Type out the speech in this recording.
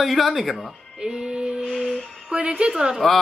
いらんねんけどな。これでテトラとか。